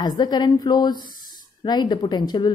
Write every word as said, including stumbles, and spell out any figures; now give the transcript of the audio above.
As the current flows, right, the potential will